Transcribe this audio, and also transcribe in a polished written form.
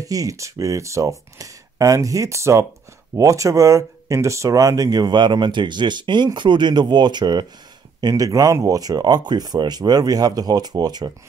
Heat with itself and heats up whatever in the surrounding environment exists, including the water in the groundwater, aquifers, where we have the hot water.